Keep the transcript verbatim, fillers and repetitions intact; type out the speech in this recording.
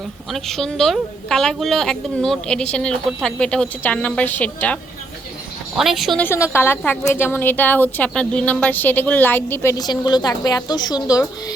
অনেক সুন্দর কালারগুলো একদম নোট এডিশনের উপর থাকবে। এটা হচ্ছে চার নাম্বার শেডটা। অনেক সুন্দর সুন্দর কালার থাকবে, যেমন এটা হচ্ছে আপনার দুই নাম্বার শেড। এগুলো লাইট ডিপ এডিশনগুলো থাকবে, এত সুন্দর।